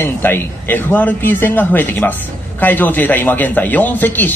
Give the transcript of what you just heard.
隊 FRP 船が増えてきます。海上自衛隊今現在4隻。